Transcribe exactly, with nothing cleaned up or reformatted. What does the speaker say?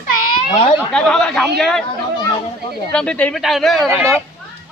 Cái có cái không chứ. Đang đi tìm cái trời nữa được.